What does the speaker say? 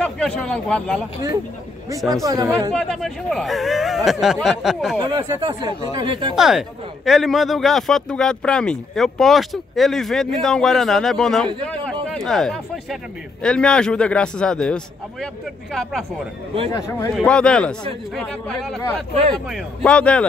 Porque eu chego lá no guarda lá. 4 horas da manhã chegou lá. 4 horas. Você tá certo, tem que ajeitar. É, ele manda a foto do gado pra mim. Eu posto, ele vende, me dá um guaraná, não é bom não? É. Foi certo mesmo. Ele me ajuda, graças a Deus. A mulher botou de carro pra fora. Qual delas? 4 horas da manhã. Qual delas?